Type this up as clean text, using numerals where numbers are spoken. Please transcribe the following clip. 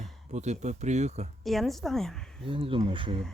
Буде прививка? Я не знаю. Я не думаю, що.